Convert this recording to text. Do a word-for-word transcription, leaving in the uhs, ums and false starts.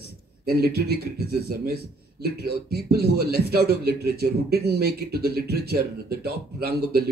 Then literary criticism is liter- people who were left out of literature, who didn't make it to the literature, the top rung of the